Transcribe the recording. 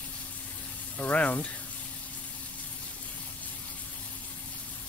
Around.